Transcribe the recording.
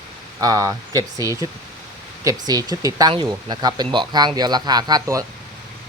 เก็บสีชุดติดตั้งอยู่นะครับ เป็นเบาะข้างเดียวราคาค่าตัว